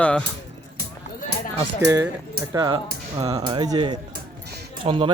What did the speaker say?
আজকে একটা এই যে চন্দনা।